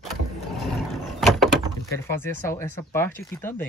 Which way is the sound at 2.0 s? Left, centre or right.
Centre.